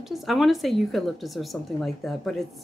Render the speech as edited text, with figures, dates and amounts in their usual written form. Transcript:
I want to say eucalyptus or something like that, but it's